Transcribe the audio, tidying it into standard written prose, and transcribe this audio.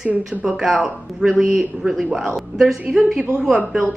Seem to book out really, really well. There's even people who have built